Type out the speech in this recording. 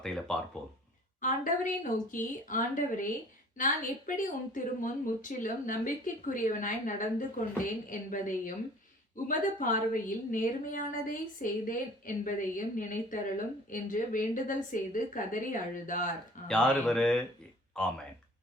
வார்த்தையில பார்ப்போம். ஆண்டவரை நோக்கி, ஆண்டவரே, நான் எப்படி உம் திருமுன் முற்றிலும் நம்பிக்கைக்குரியவனாய் நடந்து கொண்டேன் என்பதையும் உமது பார்வையில் நேர்மையானதை செய்தேன் என்பதையும் நினைத்தருளும் என்று வேண்டுதல் செய்து கதறி அழுதார். யார் இவரு? ஆமென்.